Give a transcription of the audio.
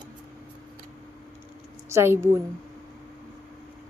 ใจบุญ